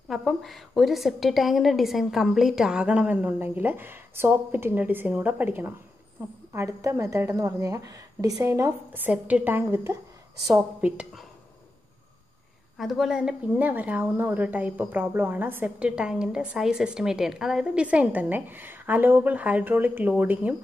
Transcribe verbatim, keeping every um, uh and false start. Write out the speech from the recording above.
അപ്പം ഒരു സെപ്റ്റിക് ടാങ്കിന്റെ ഡിസൈൻ കംപ്ലീറ്റ് ആകണമെന്നുണ്ടെങ്കിൽ സോക്ക് പിറ്റിന്റെ ഡിസൈൻ കൂടെ പഠിക്കണം. അടുത്ത മെത്തേഡെന്ന് പറഞ്ഞു കഴിഞ്ഞാൽ design of septic tank with soak pit. അതുപോലെ തന്നെ പിന്നെ വരാവുന്ന ഒരു ടൈപ്പ് പ്രോബ്ലമാണ് സെപ്റ്റിക് ടാങ്കിന്റെ സൈസ് എസ്റ്റിമേറ്റ് ചെയ്യാൻ, അതായത് ഡിസൈൻ തന്നെ അലോവബിൾ ഹൈഡ്രോളിക് ലോഡിങ്ങും.